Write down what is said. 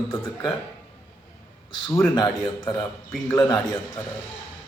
ಅಂಥದಕ್ಕೆ ಸೂರ್ಯನಾಡಿ ಅಂತಾರೆ, ಪಿಂಗಳ ನಾಡಿ ಅಂತಾರೆ.